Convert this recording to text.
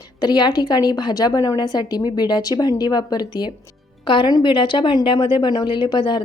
तर या ठिकाणी भाज्या बनवण्यासाठी मी बिडाची भांडी वापरते, कारण बिडाच्या भांड्यामध्ये बनवलेले पदार्थ.